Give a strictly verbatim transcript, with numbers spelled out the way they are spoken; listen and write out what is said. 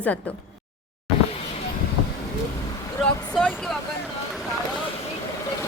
जातं. Rock salt किंवा आपण काळं मीठ.